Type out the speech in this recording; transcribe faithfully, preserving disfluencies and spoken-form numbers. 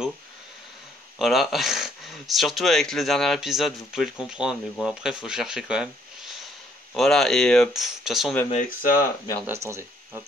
Voilà. Surtout avec le dernier épisode, vous pouvez le comprendre, mais bon, après, faut chercher quand même. Voilà, et euh, de toute façon, même avec ça... Merde, attendez. Hop.